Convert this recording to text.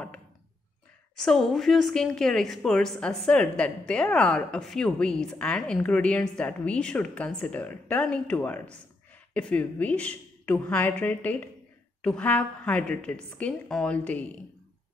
So, few skincare experts assert that there are a few ways and ingredients that we should consider turning towards if we wish to have hydrated skin all day.